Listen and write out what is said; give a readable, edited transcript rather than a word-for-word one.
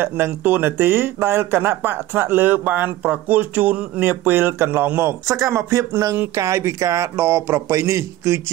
និងតួនាទីដែលគណបក្សថ្នាក់លើបានប្រគល់ជូននាពេលកន្លងមក។ សកម្មភាពនិងកាយវិការដ៏ប្រពៃនេះគឺជា